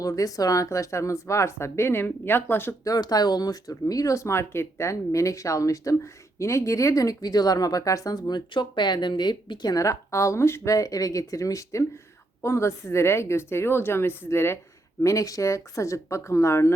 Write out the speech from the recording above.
Olur diye soran arkadaşlarımız varsa benim yaklaşık 4 ay olmuştur. Migros Market'ten menekşe almıştım. Yine geriye dönük videolarıma bakarsanız bunu çok beğendim deyip bir kenara almış ve eve getirmiştim. Onu da sizlere gösteriyor olacağım ve sizlere menekşe kısacık bakımlarını.